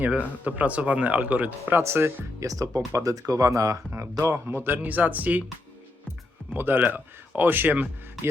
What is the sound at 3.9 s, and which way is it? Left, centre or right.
Speech, right.